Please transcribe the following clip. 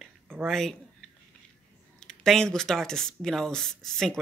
Right? Things will start to, you know,